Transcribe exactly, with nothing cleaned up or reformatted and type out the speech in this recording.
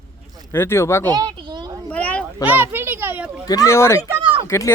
રેતીઓ પાકો. બરાબર, ફિલ્ડિંગ આવી આપણી. કેટલી ઓવર, કેટલી?